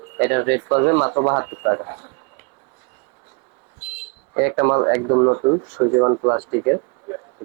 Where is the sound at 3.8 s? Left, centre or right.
Centre.